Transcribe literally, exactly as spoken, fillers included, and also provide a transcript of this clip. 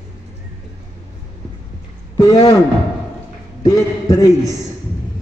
Peão D três.